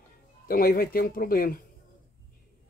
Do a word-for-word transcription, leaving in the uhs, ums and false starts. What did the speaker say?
Então aí vai ter um problema.